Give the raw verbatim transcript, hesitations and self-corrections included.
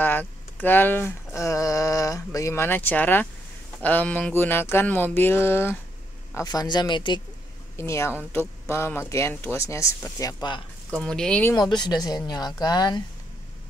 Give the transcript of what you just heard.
Bakal eh, bagaimana cara eh, menggunakan mobil Avanza Matic ini ya, untuk pemakaian tuasnya seperti apa. Kemudian ini mobil sudah saya nyalakan.